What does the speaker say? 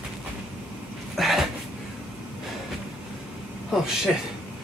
Oh shit.